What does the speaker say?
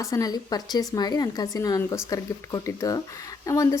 ಹಾಸನಲ್ಲಿ purchase ಮಾಡಿ ನನ್ನ cousin ನನಗೋಸ್ಕರ ಗಿಫ್ಟ್ ಕೊಟ್ಟಿದ್ದು. ಒಂದು.